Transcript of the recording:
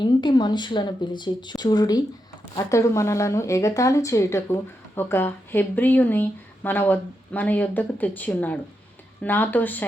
ఇంటి మనుషులను పిలిచి, చూడుడి, అతడు మనలను ఎగతాళి చేయుటకు ఒక హెబ్రీయుని మన యొద్దకు తెచ్చియున్నాడు. నాతో.